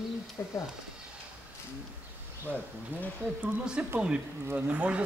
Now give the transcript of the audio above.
И така. Това е положението. Трудно се пълни. Не може да